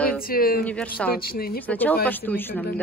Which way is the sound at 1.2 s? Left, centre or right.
Left.